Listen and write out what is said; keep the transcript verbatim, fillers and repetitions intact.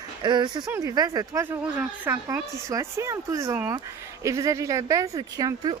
Euh, ce sont des vases à trois euros cinquante, ils sont assez imposants, hein. Et vous avez la base qui est un peu